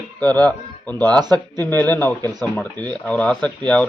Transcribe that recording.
ಒಂದು ಆಸಕ್ತಿ ಮೇಲೆ ನಾವು ಕೆಲಸ ಮಾಡ್ತೀವಿ. ಅವರ ಆಸಕ್ತಿ ಯಾವ.